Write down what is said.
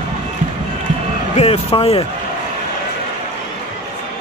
Bit of fire.